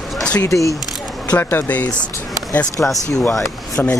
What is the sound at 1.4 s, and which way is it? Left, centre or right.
Speech, left.